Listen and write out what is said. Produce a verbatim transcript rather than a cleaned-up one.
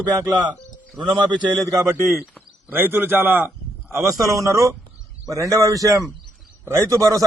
బ్యాంకుల రుణమాఫీ చేయలేదు కాబట్టి రైతులు చాలా అవస్థలో ఉన్నారు. మరి రెండవ విషయం, రైతు భరోసా.